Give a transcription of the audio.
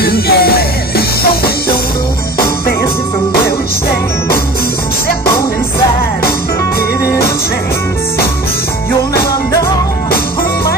Yeah. So it don't look fancy from where we stand. Step on inside, give it a chance. You'll never know who might.